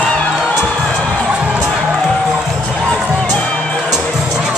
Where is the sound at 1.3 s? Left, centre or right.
Centre.